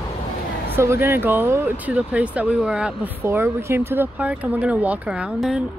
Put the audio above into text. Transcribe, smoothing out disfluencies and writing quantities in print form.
So we're gonna go to the place that we were at before we came to the park, and we're gonna walk around. And